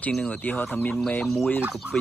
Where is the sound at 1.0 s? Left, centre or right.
Centre.